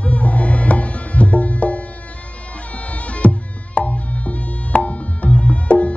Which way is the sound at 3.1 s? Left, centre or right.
Left.